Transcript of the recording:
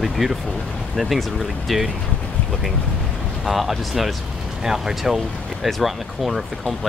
Beautiful, and then things that are really dirty looking. I just noticed our hotel is right in the corner of the complex.